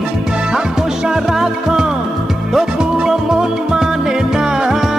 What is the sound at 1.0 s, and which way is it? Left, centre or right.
Music, centre.